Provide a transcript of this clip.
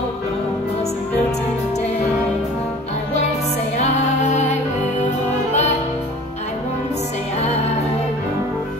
Rome wasn't built in a day. I won't say I will, but I won't say I won't.